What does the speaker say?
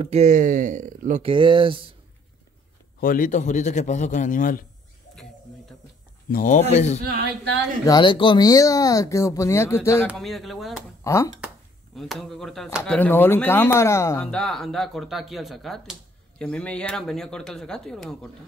Porque lo que es Jolito, Jolito, ¿qué pasó con el animal? ¿Qué? ¿No está, pues? No, pues. Dale comida, que suponía que usted. ¿Dónde está la comida que le voy a dar, pues? ¿Ah? ¿Dónde tengo que cortar el zacate? Pero no en cámara. Anda a cortar aquí el zacate. Si a mí me dijeran venir a cortar el zacate, yo lo voy a cortar.